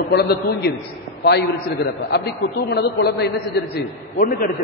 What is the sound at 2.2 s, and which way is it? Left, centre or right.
A man's voice, left.